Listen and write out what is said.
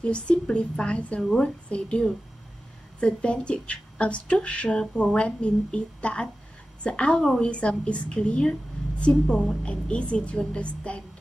You simplify the work they do. The advantage of structured programming is that the algorithm is clear, simple, and easy to understand.